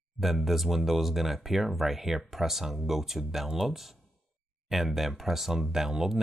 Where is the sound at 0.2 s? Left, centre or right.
Centre.